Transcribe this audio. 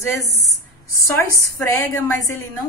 Às vezes só esfrega, mas ele não